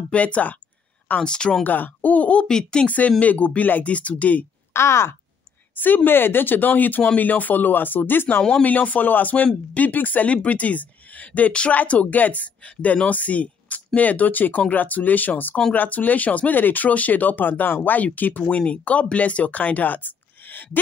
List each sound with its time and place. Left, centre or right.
0.1 s speech: left
1.2 s speech: left
1.6 s speech: left
2.4 s a woman's voice: centre
3.1 s speech: left
5.8 s speech: left
8.4 s speech: centre
8.6 s speech: left